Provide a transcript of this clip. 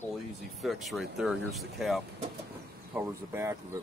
Easy fix right there. Here's the cap. Covers the back of it.